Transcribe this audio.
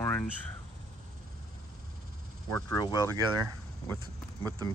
Orange worked real well together with the